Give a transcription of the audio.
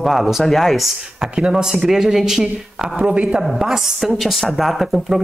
Aliás, aqui na nossa igreja a gente aproveita bastante essa data com